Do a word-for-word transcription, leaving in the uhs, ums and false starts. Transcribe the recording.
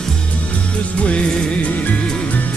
This way.